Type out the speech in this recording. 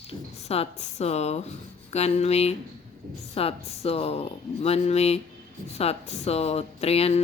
791, 792, 793۔